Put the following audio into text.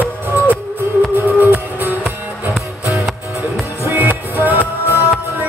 And if we fall.